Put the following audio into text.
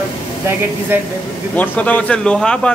ব্যাগের ডিজাইন। মোট কথা হচ্ছে লোহা বা।